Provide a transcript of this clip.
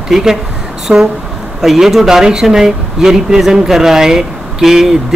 ठीक है। सो ये जो डायरेक्शन है ये रिप्रेजेंट कर रहा है कि।